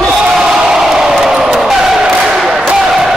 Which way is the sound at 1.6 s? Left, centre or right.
Centre.